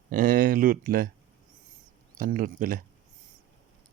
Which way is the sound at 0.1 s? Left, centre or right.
Right.